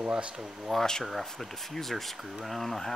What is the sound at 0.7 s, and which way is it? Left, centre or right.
Speech, centre.